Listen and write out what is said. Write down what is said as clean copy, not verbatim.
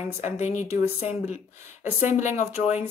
And then you do assembling of drawings.